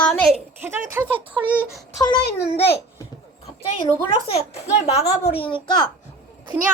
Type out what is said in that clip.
다음에 계정이 탈탈 털려 있는데 갑자기 로블록스가 그걸 막아버리니까 그냥.